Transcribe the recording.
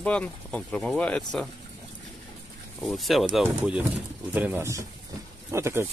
Он промывается. Вот вся вода уходит в дренаж. Ну, это как